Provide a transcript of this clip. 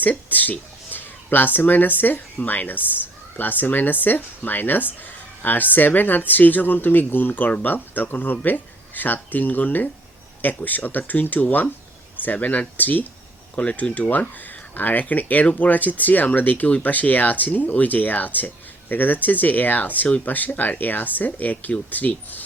Three, প্লাসে মাইনাসে minus, প্লাসে মাইনাসে মাইনাস। আর 7 আর 3 যখন তুমি গুণ করবা, তখন হবে 7 3 গুণে 21, অর্থাৎ 21। 7 আর 3 করলে 21। আর এখানে এর উপর আছে 3। আমরা দেখি ওই পাশে এ আছে নি? ওই যে এ আছে, দেখা যাচ্ছে যে এ আছে ওই পাশে, আর এ আছে এ কিউব 3।